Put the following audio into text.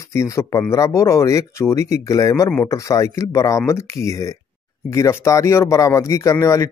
315 bore और एक चोरी की ग्लैमर मोटरसाइकिल बरामद की है। गिरफ्तारी और बरामदगी करने वाली।